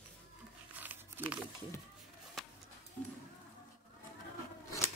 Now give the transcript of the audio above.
ये देखिए।